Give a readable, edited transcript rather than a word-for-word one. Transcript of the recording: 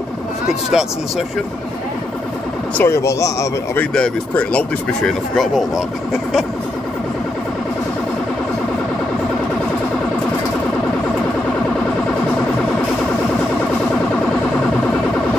It's a good start to the session. Sorry about that. I mean, it's pretty loud, this machine. I forgot about that.